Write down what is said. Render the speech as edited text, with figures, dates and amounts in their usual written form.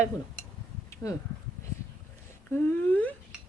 พุ่น